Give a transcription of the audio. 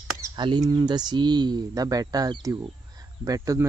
ಅಲ್ಲಿಂದ ಸೀದಾ ಬೆಟ್ಟ ಹತ್ತಿವು. ಬೆಟ್ಟದ.